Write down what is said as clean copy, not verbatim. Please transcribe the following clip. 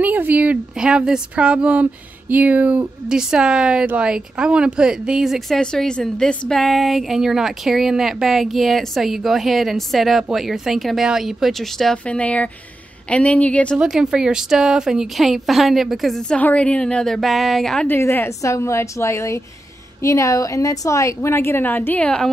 Any of you have this problem? You decide, like, I want to put these accessories in this bag, and you're not carrying that bag yet, so you go ahead and set up what you're thinking about. You put your stuff in there, and then you get to looking for your stuff and you can't find it because it's already in another bag. I do that so much lately, you know, and that's like when I get an idea, I